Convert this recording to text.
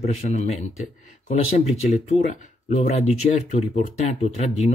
Personalmente, con la semplice lettura lo avrà di certo riportato tra di